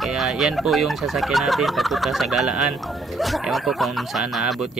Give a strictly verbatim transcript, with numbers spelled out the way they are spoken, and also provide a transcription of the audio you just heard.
Kaya yan po yung sasakyan natin papunta sa Galaan. Ewan ko kung saan naabot.